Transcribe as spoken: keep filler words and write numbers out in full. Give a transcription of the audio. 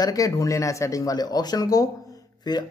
करके ढूंढ लेना है सेटिंग वाले ऑप्शन को। फिर।